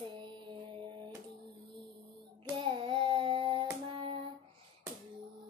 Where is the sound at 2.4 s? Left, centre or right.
Right.